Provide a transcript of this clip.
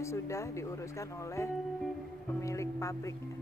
Sudah diuruskan oleh pemilik pabrik.